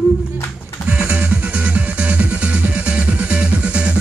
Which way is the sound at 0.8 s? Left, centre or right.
Right.